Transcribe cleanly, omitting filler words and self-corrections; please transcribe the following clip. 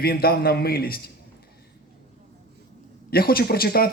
Він дав нам милість. Я хочу прочитати.